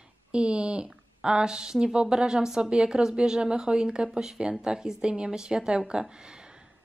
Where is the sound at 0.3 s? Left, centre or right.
Right.